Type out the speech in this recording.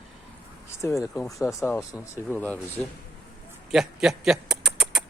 İşte böyle komşular sağ olsun, seviyorlar bizi. Gel gel gel.